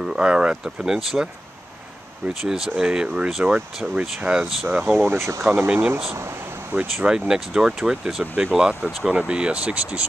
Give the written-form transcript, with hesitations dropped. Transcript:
Are at the Peninsula, which is a resort which has whole ownership condominiums, which right next door to it is a big lot that's going to be a 60